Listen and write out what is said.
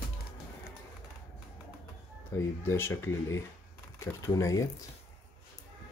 طيب ده شكل الايه الكرتونة اهيت.